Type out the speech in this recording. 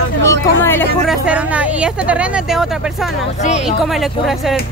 ¿Y cómo se le ocurre hacer una...? ¿Y este terreno es de otra persona? Sí. ¿Y cómo se le ocurre hacer?